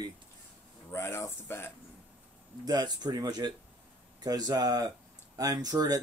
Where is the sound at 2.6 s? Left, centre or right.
Right.